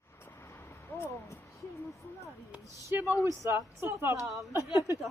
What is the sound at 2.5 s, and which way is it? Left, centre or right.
Speech, right.